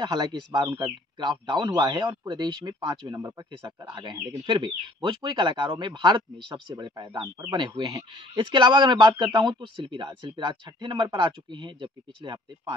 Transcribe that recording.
हालांकि इस बार उनका ग्राफ डाउन हुआ है और पूरे देश में 5वें नंबर पर खिसक कर आ गए हैं, लेकिन फिर भी भोजपुरी कलाकारों में भारत में सबसे बड़े पायदान पर बने हुए हैं। इसके अलावा अगर मैं बात करता हूं तो शिल्पी राज छठे नंबर पर आ चुकी हैं, जबकि पिछले हफ्ते